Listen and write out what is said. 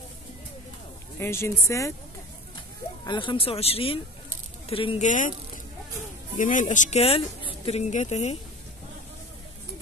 جنسات على 25، ترنجات جميع الأشكال في الترنجات اهي.